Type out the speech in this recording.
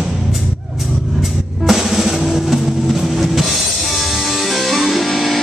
(no speech)